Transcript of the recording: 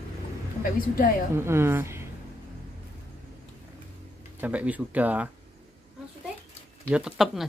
Sampai wisuda ya? Sampai wisuda. Maksudnya? Ya tetep.